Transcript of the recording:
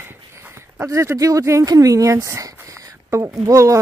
I'll just have to deal with the inconvenience, but we'll